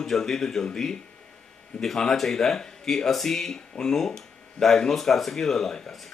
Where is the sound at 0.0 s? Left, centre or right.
Centre.